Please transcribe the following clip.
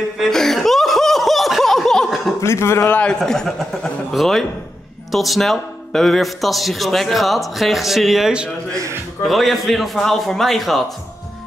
Liepen we er wel uit. Roy, tot snel. We hebben weer fantastische gesprekken gehad. Geen serieus. Roy heeft weer een verhaal voor mij gehad.